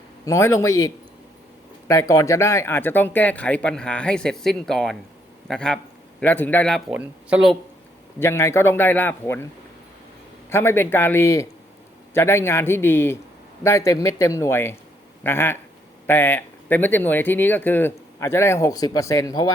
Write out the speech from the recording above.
น้อยลงไปอีก แต่ก่อนจะได้อาจจะต้องแก้ไขปัญหาให้เสร็จสิ้นก่อนนะครับ แล้วถึงได้ลาภผลสรุปยังไงก็ต้องได้ลาภผล ถ้าไม่เป็นกาลี จะได้งานที่ดีได้เต็มเม็ดเต็มหน่วย นะฮะแต่เต็มเม็ดเต็มหน่วยในที่นี้ก็คืออาจจะได้ 60% เพราะว่า